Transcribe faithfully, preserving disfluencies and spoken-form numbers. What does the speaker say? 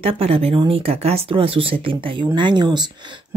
Para Verónica Castro a sus setenta y un años.